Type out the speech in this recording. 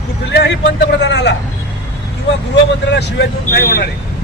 कुठल्याही पंतप्रधानाला किंवा गृहमंत्र्याला शिव्या देऊन नाही होणार आहे.